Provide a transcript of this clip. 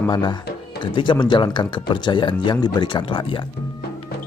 Amanah ketika menjalankan kepercayaan yang diberikan rakyat.